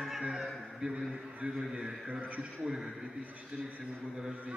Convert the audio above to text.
В белой дзюдоге Коробчук Ольга, 2003 года рождения.